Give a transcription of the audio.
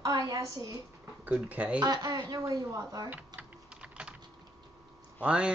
Oh yeah, I see you. Good Kate. I don't know where you are though. I